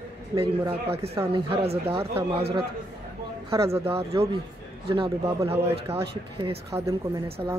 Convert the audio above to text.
मेरी मुराद पाकिस्तान नहीं, हर अज़ादार था, माज़रत, हर अज़ादार जो भी जनाब बाबुल हवाइज का आशिक है, इस खादिम को मैंने सलाम।